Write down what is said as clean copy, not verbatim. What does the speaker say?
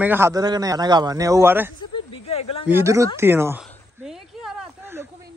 මේක හදනගෙන යන ගමන් නේ. ඔව්, අර වීදුරුත් තියෙනවා. මේකේ අර අතන ලොකු.